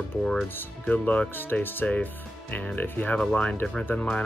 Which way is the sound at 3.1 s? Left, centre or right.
Left.